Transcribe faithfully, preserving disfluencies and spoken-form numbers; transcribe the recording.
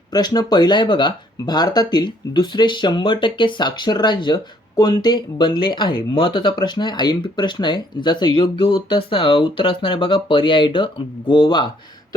प्रश्न पहिला आहे बघा, भारतातील दुसरे शंभर टक्के साक्षर राज्य कोणते बनले आहे? महत्त्वाचा प्रश्न आहे, I am P प्रश्न आहे, ज्याचं योग्य उत्तर उत्तर असणार आहे बघा पर्याय ड, गोवा.